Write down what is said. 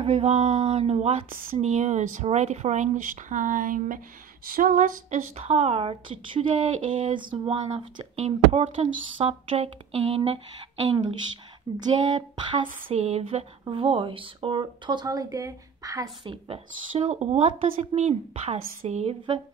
Everyone, what's news? Ready for English time? So let's start. Today is one of the important subject in English, the passive voice, or totally the passive. So what does it mean, passive?